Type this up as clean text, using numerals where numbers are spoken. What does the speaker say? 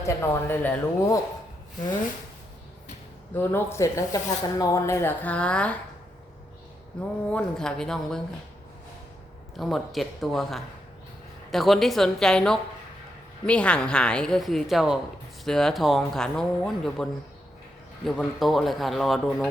จะนอนเลยเหรอลูกหืม ดูนกเสร็จแล้วจะพากันนอนเลยเหรอคะ นู่นค่ะพี่น้องเบิ้งค่ะ ทั้งหมด7ตัวค่ะ แต่คนที่สนใจนก ไม่ห่างหายก็คือเจ้าเสือทองค่ะโน้นอยู่บนโต๊ะเลยค่ะ รอดูนก